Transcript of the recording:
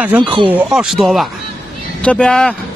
人口20多万，这边。